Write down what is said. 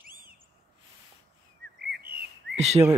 J'ai